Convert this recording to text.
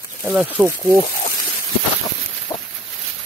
Ela chocou.